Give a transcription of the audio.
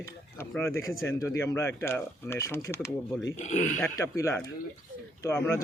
আপনারা দেখেছেন, যদি আমরা একটা মানে সংক্ষেপে বলি, একটা পিলার তো আমরা।